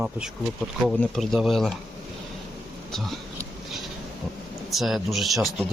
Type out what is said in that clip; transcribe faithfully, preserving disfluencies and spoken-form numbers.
Кнопочку випадково не придавили. То це я дуже часто.